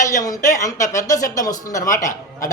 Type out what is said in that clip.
ఉంటే అంత పెద్ద శబ్దం వస్తుందన్నమాట. ఆ.